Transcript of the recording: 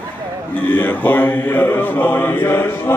Ihr Heuer, Schleier.